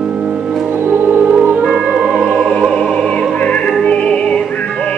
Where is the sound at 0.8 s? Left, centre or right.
Right.